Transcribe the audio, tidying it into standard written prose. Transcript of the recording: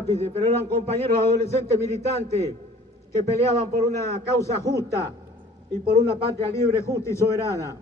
Pero eran compañeros adolescentes militantes que peleaban por una causa justa y por una patria libre, justa y soberana.